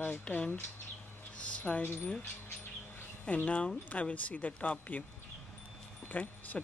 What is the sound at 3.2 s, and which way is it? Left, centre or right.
Speech, left.